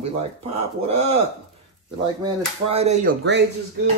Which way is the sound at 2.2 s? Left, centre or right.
Centre.